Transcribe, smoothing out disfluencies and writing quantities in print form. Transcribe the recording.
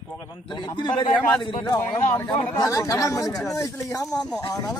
எத்தனை பேர் ஏமாந்துக்கிறீங்களோ அவங்களாம் மறக்காம கமெண்ட் பண்ணுங்க. சின்ன வயசுல ஏமாந்தோம், அதனால.